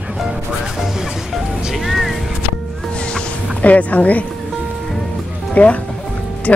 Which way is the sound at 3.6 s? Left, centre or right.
Left.